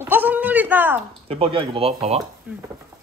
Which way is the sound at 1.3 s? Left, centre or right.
Right.